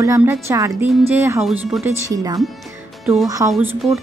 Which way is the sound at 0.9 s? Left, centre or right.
Centre.